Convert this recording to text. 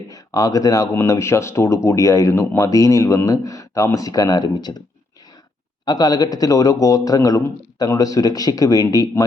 ആഗതനാകുമെന്ന വിശ്വാസത്തോടു കൂടിയായിരുന്നു മദീനയിൽ വന്ന് താമസിക്കാൻ ആരംഭിച്ചത്. ആ കാലഘട്ടത്തിൽ ഓരോ ഗോത്രങ്ങളും തങ്ങളുടെ സുരക്ഷയ്ക്ക് വേണ്ടി.